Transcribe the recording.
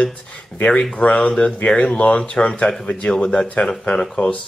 Very grounded, very long-term type of a deal with that Ten of Pentacles.